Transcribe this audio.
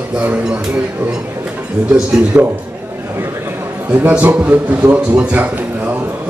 And it just keeps going. And that's opened up the door to what's happening now.